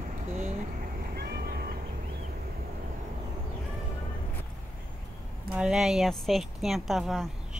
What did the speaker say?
Aqui. Olha aí, a cerquinha tava.